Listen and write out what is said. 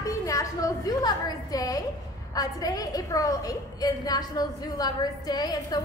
Happy National Zoo Lovers Day. Today, April 8th, is National Zoo Lovers Day, and so